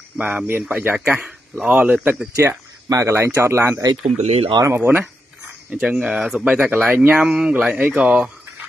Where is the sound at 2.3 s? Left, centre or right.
Right.